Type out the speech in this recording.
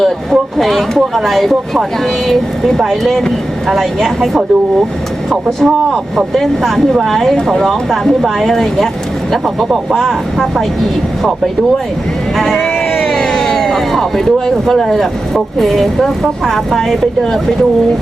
ดพวกเพลงพวกอะไรพวกคอนที่พี่ไบร์ทเล่นอะไรเงี้ยให้เขาดู เขาก็ชอบเขาเต้นตามพี่ไบร์ทเขาร้องตามพี่ไบร์ทอะไรเงี้ย แล้วเขาก็บอกว่าถ้าไปอีกขอไปด้วย เขาขอไปด้วยเขาก็เลยแบบโอเค ก็พาไปไปเดินไปดู